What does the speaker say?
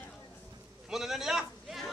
Mone nene ya.